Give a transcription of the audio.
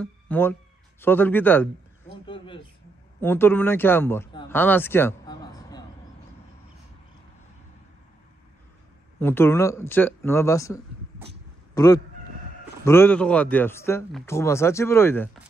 Mol sotilib ketadi. 14 bersin. 14 million kam bor. Hammasi kam. Hammasi kam. 14 millioncha nima basmi? Bir oyda tug'adi deyapsiz-da. Tug'masa-chi bir oyda?